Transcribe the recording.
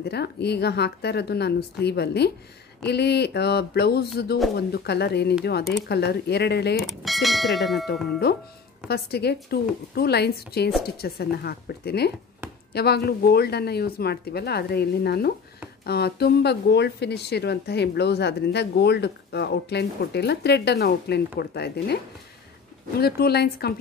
ಈಗ ಹಾಕ್ತಾ ಇರೋದು ನಾನು ಸ್ಲೀವಲ್ಲಿ. ಇಲ್ಲಿ ಬ್ಲೌಸ್ದು ಒಂದು ಕಲರ್ ಏನಿದೆಯೋ ಅದೇ ಕಲರ್ ಎರಡೆಳೆ ಸಿಲ್ಕ್ ಥ್ರೆಡನ್ನು ತೊಗೊಂಡು ಫಸ್ಟಿಗೆ two lines chain ಸ್ಟಿಚಸನ್ನು ಹಾಕ್ಬಿಡ್ತೀನಿ. ಯಾವಾಗಲೂ ಗೋಲ್ಡನ್ನು ಯೂಸ್ ಮಾಡ್ತೀವಲ್ಲ, ಆದರೆ ಇಲ್ಲಿ ನಾನು ತುಂಬ ಗೋಲ್ಡ್ ಫಿನಿಶ್ ಇರುವಂತಹ ಈ ಬ್ಲೌಸ್ ಆದ್ದರಿಂದ ಗೋಲ್ಡ್ ಔಟ್ಲೈನ್ ಕೊಟ್ಟಿಲ್ಲ, ಥ್ರೆಡ್ಡನ್ನು ಔಟ್ಲೈನ್ ಕೊಡ್ತಾ ಇದ್ದೀನಿ. ಇದು 2 ಲೈನ್ಸ್ ಕಂಪ್ಲೀಟ್.